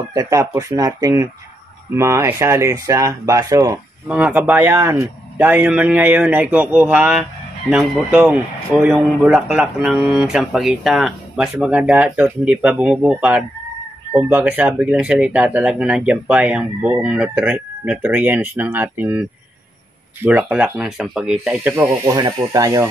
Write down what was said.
Pagkatapos nating maisalin sa baso. Mga kabayan, tayo naman ngayon ay kukuha ng butong o yung bulaklak ng sampagita. Mas maganda ito at hindi pa bumubukad. Kumbaga sa biglang salita, talagang nandiyan pa yung buong nutrients ng ating bulaklak ng sampagita. Ito po, kukuha na po tayo.